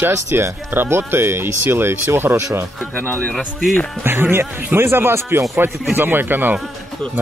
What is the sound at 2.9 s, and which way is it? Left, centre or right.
Speech, left.